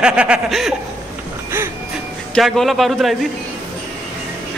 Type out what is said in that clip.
क्या गोला बारूद लाई थी?